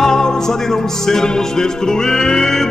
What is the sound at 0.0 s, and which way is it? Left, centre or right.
Music, centre.